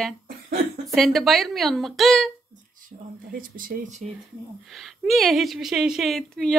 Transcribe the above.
Sen de bayılmıyor musun kız? Şu anda hiçbir şey etmiyor. Niye hiçbir şey etmiyor?